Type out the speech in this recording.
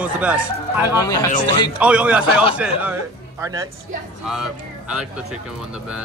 Was the best? I only had steak. Oh, you only had steak. Oh shit. All right. All right, next. I like the chicken one the best.